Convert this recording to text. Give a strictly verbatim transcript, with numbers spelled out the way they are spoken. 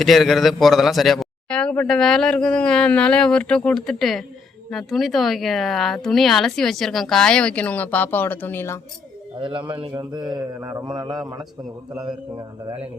இருக்கிறது போகிறதெல்லாம் சரியாக. ஏகப்பட்ட வேலை இருக்குதுங்க. அதனால அவர்கிட்ட கொடுத்துட்டு நான் துணி துவைக்க, துணி அலசி வச்சிருக்கேன், காய வைக்கணுங்க பாப்பாவோட துணிலாம். அது இல்லாமல் இன்றைக்கி வந்து நான் ரொம்ப நாளாக மனசு கொஞ்சம் உறுத்தலாகவே இருக்குங்க. அந்த வேலையை.